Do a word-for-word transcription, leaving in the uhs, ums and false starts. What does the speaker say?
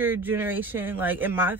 Generation, like in my